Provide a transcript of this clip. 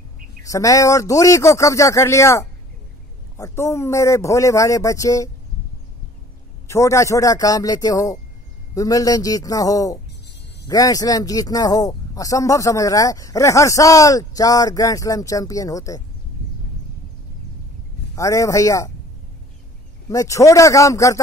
समय और दूरी को कब्जा कर लिया। और तुम मेरे भोले भाले बच्चे छोटा छोटा काम लेते हो, विंबलडन जीतना हो, ग्रैंड स्लैम जीतना हो, असंभव समझ रहा है। अरे हर साल 4 grand slam champion होते। अरे भैया मैं छोटा काम करता।